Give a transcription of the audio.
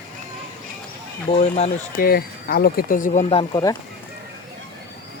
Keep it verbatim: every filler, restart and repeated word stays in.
বই মানুষকে আলোকিত জীবন দান করে।